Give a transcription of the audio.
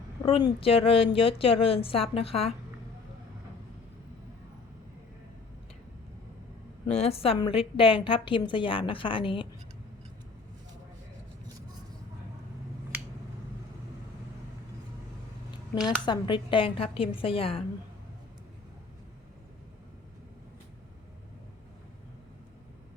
รุ่นเจริญยศเจริญทรัพย์นะคะ เนื้อสำริดแดงทับทิมสยามนะคะอันนี้ เนื้อสำริดแดงทับทิมสยาม